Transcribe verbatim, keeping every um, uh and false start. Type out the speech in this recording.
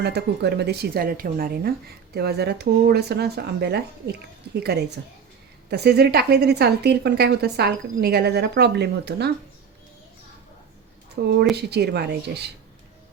आता कुकरमध्ये शिजायला ठेवणार आहे ना, तेव्हा जरा थोडंसं ना असं आंब्याला एक हे करायचं. तसे जरी टाकले तरी चालतील, पण काय होतं, साल निघायला जरा प्रॉब्लेम होतो ना. थोडीशी चीर मारायची अशी.